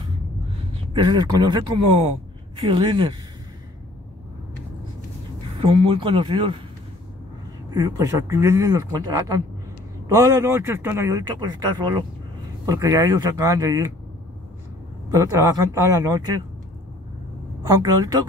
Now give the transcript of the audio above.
Que se les conoce como chirrines. Son muy conocidos. Y pues aquí vienen y los contratan. Toda la noche están ahí, ahorita pues está solo, porque ya ellos acaban de ir. Pero trabajan toda la noche. Aunque ahorita